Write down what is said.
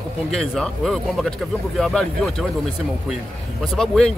Kupongeza wewe kwamba katika vyombo vya habari vyote wewe ndio umesema ukweli, kwa sababu wengi.